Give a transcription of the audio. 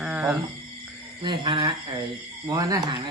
ผมในฐานะไอ้บ่แม่นนายห้างนะ